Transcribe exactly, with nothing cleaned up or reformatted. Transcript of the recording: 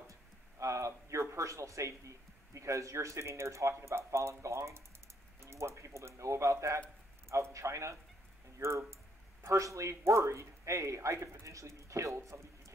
Uh, your personal safety, because you're sitting there talking about Falun Gong, and you want people to know about that out in China, and you're personally worried, hey, I could potentially be killed, somebody could